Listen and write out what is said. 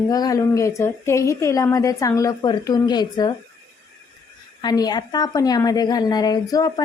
घालून घ्यायचं, तेही तेलामध्ये चांगलं परतून घ्यायचं. आणि आता आपण यामध्ये घालणार आहे जो आपण.